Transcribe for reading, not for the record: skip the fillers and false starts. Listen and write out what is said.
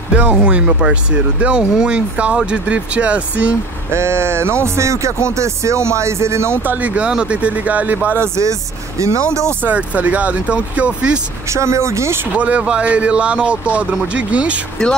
Deu ruim, meu parceiro, deu ruim. Carro de drift é assim. Não sei o que aconteceu, mas ele não tá ligando. Eu tentei ligar ele várias vezes e não deu certo, tá ligado? Então o que que eu fiz? Chamei o guincho, vou levar ele lá no autódromo de guincho. E lá